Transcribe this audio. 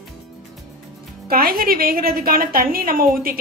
காய்கறி வேகிறதுக்கான தண்ணி நம்ம ஊற்றிக்கலாம்.